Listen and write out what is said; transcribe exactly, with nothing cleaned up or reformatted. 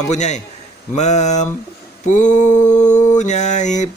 Mempunyai mempunyai.